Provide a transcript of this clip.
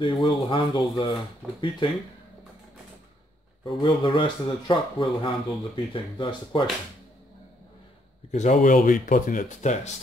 They will handle the beating, but will the rest of the truck will handle the beating? That's the question, because I will be putting it to test.